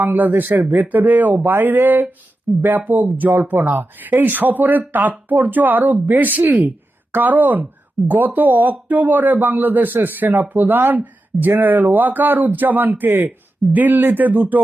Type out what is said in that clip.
বাংলাদেশের ভেতরে ও বাইরে ব্যাপক জল্পনা। এই সফরের তাৎপর্য আরো বেশি, কারণ গত অক্টোবরে বাংলাদেশের সেনাপ্রধান জেনারেল ওয়াকার-উজ্জামানকে দিল্লিতে দুটো